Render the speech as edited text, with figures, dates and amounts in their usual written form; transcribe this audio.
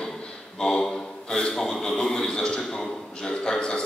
Bo to jest powód do dumy i zaszczytu, że w tak